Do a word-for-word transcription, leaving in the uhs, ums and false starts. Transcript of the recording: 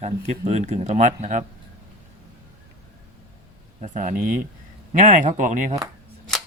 การ grip ปืนกึ่งอัตโนมัตินะครับ ลักษณะนี้ง่ายครับกระบอกนี้ครับ